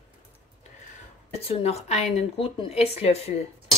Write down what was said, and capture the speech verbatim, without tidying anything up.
Dazu noch einen guten Esslöffel.